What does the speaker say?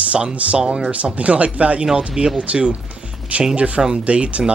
Sun Song or something like that, you know, to be able to change it from day to night.